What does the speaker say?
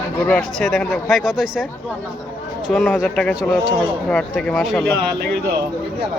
গরু আসছে, দেখেন ভাই কত হয়েছে? 54,000 টাকা চলে যাচ্ছে হযরতপুর হাট থেকে, মাশাআল্লাহ।